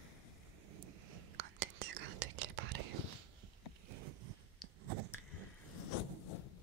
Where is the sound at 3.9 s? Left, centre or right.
Right.